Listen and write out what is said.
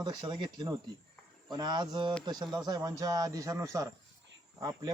दक्षता घेतली नव्हती. पण आज तहसीलदार साहेबांच्या आदेशानुसार आपल्या.